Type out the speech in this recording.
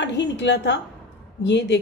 ही निकला था। ये देख।